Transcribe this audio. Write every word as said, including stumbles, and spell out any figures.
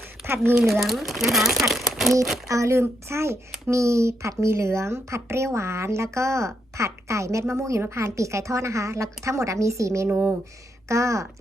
ผัดหมี่เหลืองนะคะ ผัดมีเออลืมใช่ มีผัดหมี่เหลือง ผัดเปรี้ยวหวาน แล้วก็ผัดไก่เม็ดมะม่วงหิมพานต์ปีกไก่ทอดนะคะ แล้วทั้งหมดอะมี สี่ เมนู ก็